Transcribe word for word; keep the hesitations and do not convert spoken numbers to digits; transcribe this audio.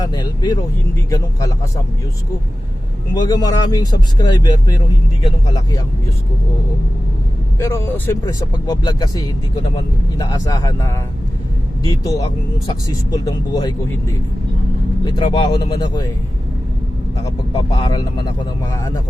Channel pero hindi ganun kalakas ang views ko. Kumbaga maraming subscriber pero hindi ganun kalaki ang views ko. Oo. Pero siyempre sa pagbablog kasi hindi ko naman inaasahan na dito ang successful ng buhay ko, hindi. May trabaho naman ako eh. Nakapagpapaaral naman ako ng mga anak ko.